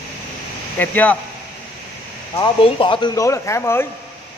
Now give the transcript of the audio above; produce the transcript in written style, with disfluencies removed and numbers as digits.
Đẹp chưa? Đó, bốn vỏ tương đối là khá mới.